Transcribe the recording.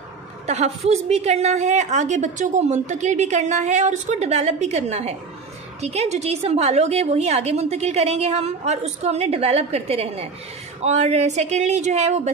तहफ़्फ़ुज़ भी करना है, आगे बच्चों को मुंतकिल भी करना है और उसको डेवलप भी करना है। ठीक है, जो चीज़ संभालोगे वही आगे मुंतकिल करेंगे हम और उसको हमने डेवलप करते रहना है। और सेकेंडली जो है वो।